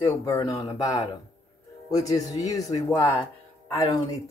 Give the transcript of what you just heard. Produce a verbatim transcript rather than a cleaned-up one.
Still burn on the bottom, which is usually why I don't eat